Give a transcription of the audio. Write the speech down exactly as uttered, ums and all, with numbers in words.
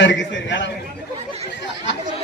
இருக்கு. சரி, வேணாம்.